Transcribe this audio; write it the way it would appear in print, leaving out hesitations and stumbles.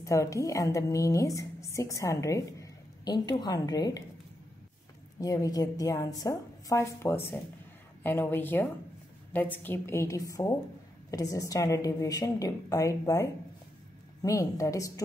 30 and the mean is 600 into 100. Here we get the answer 5%. And over here, let's keep 84, that is the standard deviation, divide by mean, that is